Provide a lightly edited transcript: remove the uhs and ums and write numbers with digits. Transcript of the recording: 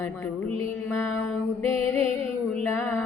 મટુલીમાં ઉડે રે ગુલાલ.